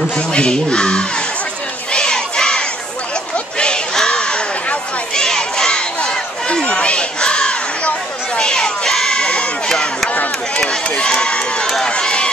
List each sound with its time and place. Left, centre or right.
0.1 s speech: centre
1.9 s crowd: centre
3.3 s a sound: centre
5.1 s crowd: centre
10.0 s crowd: left
10.5 s run: left
11.9 s run: centre